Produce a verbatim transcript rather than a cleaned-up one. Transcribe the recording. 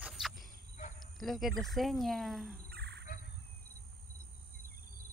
Look at the Senya.